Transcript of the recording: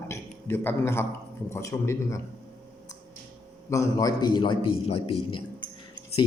เดี๋ยวแป๊บนึงนะครับ ผมขอชมนิดนึงก่อน100 ปี100 ปี100 ปีเนี่ย